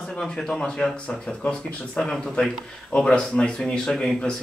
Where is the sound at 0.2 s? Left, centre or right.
Centre.